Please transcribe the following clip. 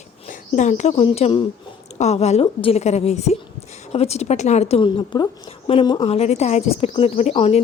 దాంట్లో కొంచెం ఆవాలు, జీలకర్ర వేసి అవి చిటపటలాడుతూ ఉన్నప్పుడు మనము ఆల్రెడీ తయారు చేసి పెట్టుకున్నటువంటి ఆనియన్.